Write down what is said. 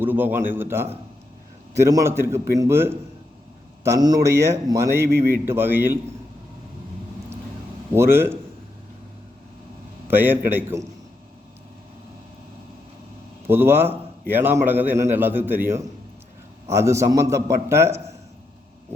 குரு பகவான் இருந்துட்டால் திருமணத்திற்கு பின்பு தன்னுடைய மனைவி வீட்டு வகையில் ஒரு பெயர் கிடைக்கும். பொதுவாக ஏழாம் இடங்கிறது என்னென்னு எல்லாத்துக்கும் தெரியும். அது சம்பந்தப்பட்ட.